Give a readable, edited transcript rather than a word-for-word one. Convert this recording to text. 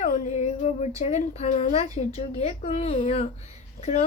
오늘 읽어볼 책은 바나나 길쭉이의 꿈이에요. 그럼.